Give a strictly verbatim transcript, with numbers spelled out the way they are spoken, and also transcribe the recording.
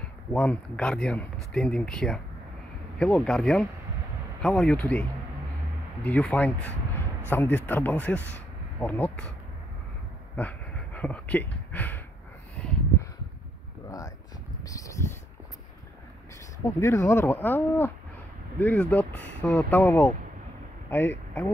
One guardian standing here. Hello, guardian. How are you today? Did you find some disturbances or not? Okay. Right. Oh, there is another one. Ah, there is that uh, Tamabal. I I